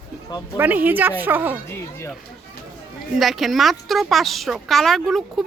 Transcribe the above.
মানে হিজাব সহ। জি জি আপু। দেখেন মাত্র 500। কালারগুলো খুব।